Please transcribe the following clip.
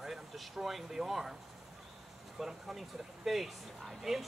Right? I'm destroying the arm, but I'm coming to the face.